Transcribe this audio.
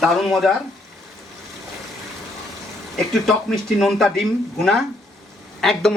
দারুণ মজার একটু টক মিষ্টি নোনতা ডিম ভুনা, একদম।